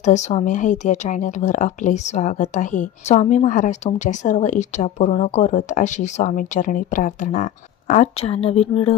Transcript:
तर स्वामी आहेत या चॅनलवर आपले स्वागत आहे. स्वामी महाराज तुमच्या सर्व इच्छा पूर्ण करत अशी स्वामीचरणी प्रार्थना. आजच्या नवीन व्हिडिओ.